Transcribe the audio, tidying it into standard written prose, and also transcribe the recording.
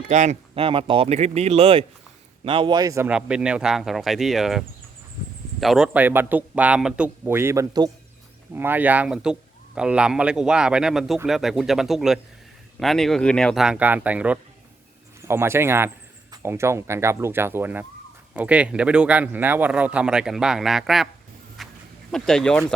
กันนะมาตอบในคลิปนี้เลย นะไว้สำหรับเป็นแนวทางสำหรับใครที่ จะเอารถไปบรรทุกปาล์มบรรทุกปุ๋ยบรรทุก ไม้ยางบรรทุกกระหล่ำอะไรก็ว่าไปนะบรรทุกแล้วแต่คุณจะบรรทุกเลย นะนี่ก็คือแนวทางการแต่งรถ เอามาใช้งานของช่องกันครับลูกชาวสวนนะ โอเค เดี๋ยวไปดูกันนะว่าเราทำอะไรกันบ้างนะครับ มันจะย้อน